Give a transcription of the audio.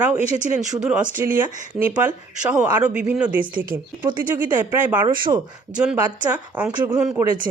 এসেছিলেন সুদূর অস্ট্রেলিয়া, নেপাল সহ আরও বিভিন্ন দেশ থেকে। প্রতিযোগিতায় প্রায় 1200 জন বাচ্চা অংশগ্রহণ করেছে।